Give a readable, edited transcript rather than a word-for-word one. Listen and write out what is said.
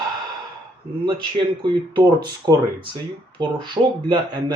Начинкою, торт з корицею, порошок для.